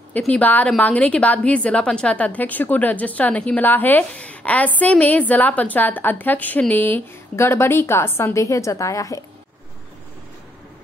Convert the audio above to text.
इतनी बार मांगने के बाद भी जिला पंचायत अध्यक्ष को रजिस्टर नहीं मिला है। ऐसे में जिला पंचायत अध्यक्ष ने गड़बड़ी का संदेह जताया है।